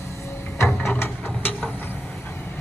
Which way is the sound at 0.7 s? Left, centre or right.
Centre.